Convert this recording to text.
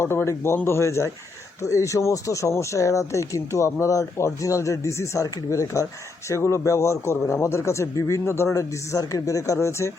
Automatic বন্ধ হয়ে যায়। তো এই সমস্ত সমস্যা এড়াতেই কিন্তু আপনারা অরিজিনাল যে DC circuit breaker সেগুলো ব্যবহার করবেন। আমাদের কাছে বিভিন্ন ধরনের DC circuit breaker রয়েছে।